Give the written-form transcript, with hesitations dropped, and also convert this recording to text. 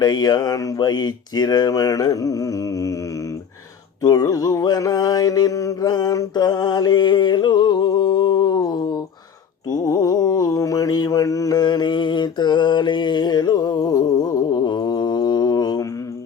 யான் வயிச்சிரவணன் தொழுதுவனாய் நின்றான் தாலேலோ தூமணி வண்ணனே தாலேலோ.